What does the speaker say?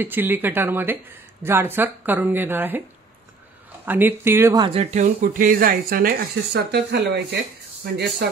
Chilli कटरमध्ये जाडसर करून घेणार आहे. आणि तीळ भाजत ठेवून कुठेही जायचं नाही, असे सतत हलवायचे, म्हणजे.